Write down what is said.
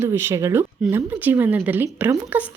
ವಿಷಯಗಳು ನಮ್ಮ ಜೀವನದಲ್ಲಿ ಪ್ರಮುಖ.